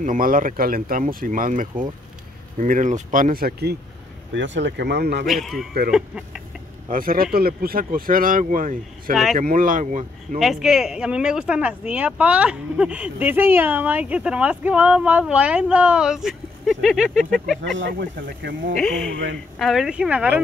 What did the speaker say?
Nomás la recalentamos y más mejor. Y miren los panes aquí. Pues ya se le quemaron a Betty, pero hace rato le puse a cocer agua y se le quemó el agua. No. Es que a mí me gustan así, papá. Dice mi mamá que entre más quemados, más buenos. Se le puse a cocer el agua y se le quemó, ¿cómo ven? A ver, déjeme agarrar.